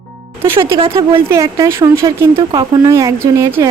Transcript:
তো সত্যি কথা বলতে একটা সংসার কিন্তু কখনোই একজনের